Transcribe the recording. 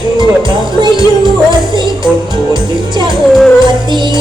ยั่วนะ ไม่ยั่วสิ คนอวดดี จะอวดดี